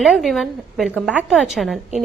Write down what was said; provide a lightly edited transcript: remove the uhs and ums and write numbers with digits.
Hello everyone, welcome back to our channel.